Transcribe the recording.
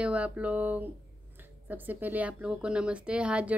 हो आप लोग? सबसे पहले आप लोगों को नमस्ते, हाथ जोड़।